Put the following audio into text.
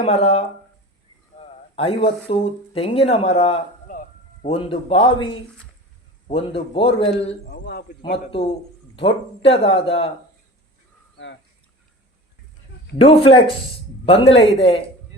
ಮರ, 50 ತೆಂಗಿನ ಮರ, ಒಂದು ಬಾವಿ, ಒಂದು ಬೋರ್ವೆಲ್ ಮತ್ತು ದೊಡ್ಡದಾದ ಡೂಪ್ಲೆಕ್ಸ್ ಬಂಗಲೆ ಇದೆ.